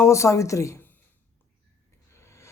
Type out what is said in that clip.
Savitri.